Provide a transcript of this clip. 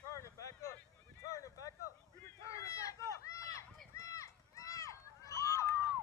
Return it back up. Return it back up. We return it back up.